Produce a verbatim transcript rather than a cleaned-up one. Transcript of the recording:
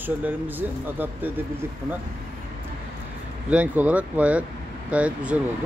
Sensörlerimizi adapte edebildik buna. Renk olarak gayet, gayet güzel oldu.